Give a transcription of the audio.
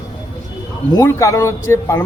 মূল কারণ হচ্ছে।